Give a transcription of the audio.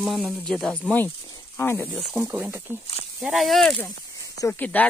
Semana no Dia das Mães. Ai, meu Deus, como que eu entro aqui? Pera aí, gente. Orquidário.